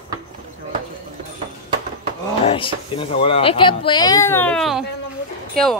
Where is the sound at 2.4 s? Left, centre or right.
Centre.